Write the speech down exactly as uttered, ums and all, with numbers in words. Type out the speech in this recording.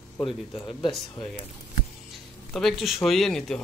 করে দিতে হবে, ব্যাস হয়ে গেল। তবে একটু সইয়ে নিতে হবে।